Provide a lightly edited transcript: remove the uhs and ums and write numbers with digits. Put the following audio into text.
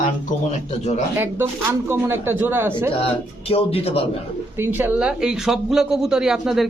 Uncommon একটা জোড়া, একদম আনকমন একটা জোড়া আছে, এটা কেউ দিতে পারবে না। ইনশাল্লাহ এই সবগুলো কবুতরই আপনাদের।